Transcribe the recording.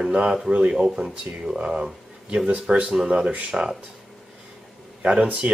Not really open to give this person another shot. I don't see